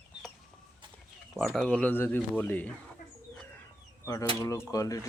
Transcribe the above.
পাটাগুলো যদি বলি, পাটাগুলো কোয়ালিটি।